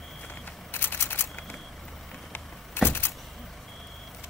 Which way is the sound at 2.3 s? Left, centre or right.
Left.